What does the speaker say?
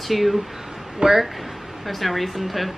To work. There's no reason to